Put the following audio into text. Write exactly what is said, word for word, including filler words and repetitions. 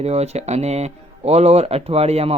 રહ્યો છે અને ઓલ ઓવર અઠવાડિયામાં.